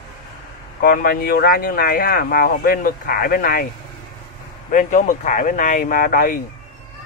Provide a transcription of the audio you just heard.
Còn mà nhiều ra như này ha, mà bên mực thải bên này, bên chỗ mực thải bên này mà đầy.